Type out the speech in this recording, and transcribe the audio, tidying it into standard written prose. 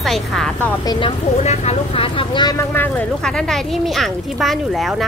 ใส่ขาต่อเป็นน้ำพุนะคะ ลูกค้าทำง่ายมากๆเลย ลูกค้าท่านใดที่มีอ่างอยู่ที่บ้านอยู่แล้วนะ